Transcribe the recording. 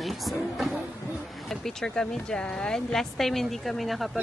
So, nagpicture kami dyan. Last time hindi kami nakapag